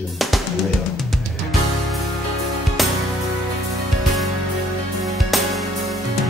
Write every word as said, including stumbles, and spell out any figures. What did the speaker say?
Live.